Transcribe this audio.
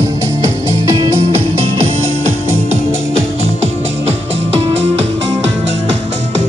(no speech)